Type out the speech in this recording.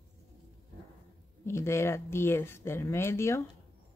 Hilera 10 del medio.